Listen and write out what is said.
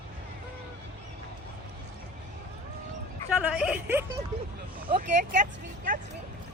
চলো। Okay, catch me, catch me.